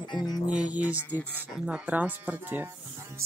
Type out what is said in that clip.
Не ездить на транспорте.